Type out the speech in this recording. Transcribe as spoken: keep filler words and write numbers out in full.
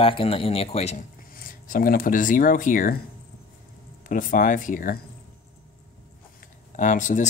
Back in the, in the equation. So I'm gonna put a zero here, put a five here. Um, so this